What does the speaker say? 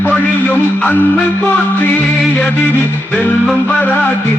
பொழியும் அன்னை போற்றி, எதிரி வெல்லும் வராகி.